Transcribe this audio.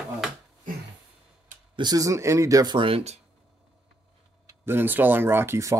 This isn't any different than installing Rocky